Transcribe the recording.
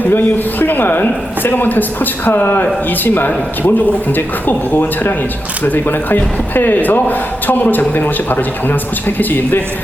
분명히 훌륭한 세그먼트 스포츠카이지만 기본적으로 굉장히 크고 무거운 차량이죠. 그래서 이번에 카이엔 쿠페에서 처음으로 제공되는 것이 바로 이제 경량 스포츠 패키지인데,